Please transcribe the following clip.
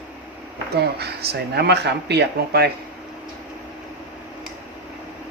แล้วก็ใส่น้ำมะขามเปียกลงไป